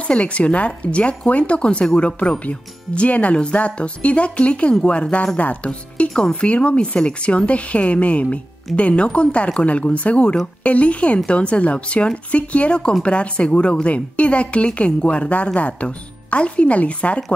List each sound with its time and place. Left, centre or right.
0.0 s speech: left